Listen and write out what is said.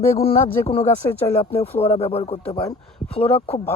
বেগুন না, যে কোনো গাছে চাইলে আপনি ফ্লোরা ব্যবহার করতে পারেন। ফ্লোরা খুব।